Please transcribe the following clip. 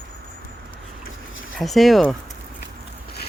가세요.